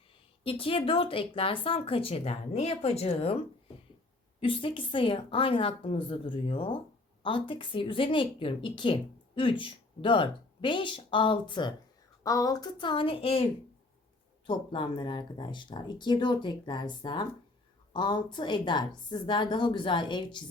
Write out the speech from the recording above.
2'ye 4 eklersem kaç eder? Ne yapacağım? Üstteki sayı aynı aklımızda duruyor. Alttaki sayı üzerine ekliyorum. 2, 3, 4, 5, 6. 6 tane ev toplamları arkadaşlar. 2'ye 4 eklersem 6 eder. Sizler daha güzel ev çizin.